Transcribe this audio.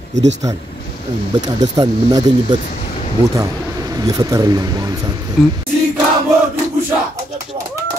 የደስታን በቃ ደስታን የምናገኝበት ቦታ እየፈጠርን ነው በአሁኑ ሰዓት።